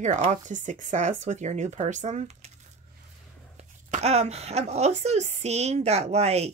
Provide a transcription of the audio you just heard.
You're off to success with your new person. I'm also seeing that, like,